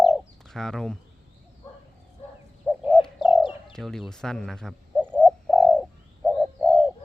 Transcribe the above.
คารม เจ้าหลิวสั้นนะครับ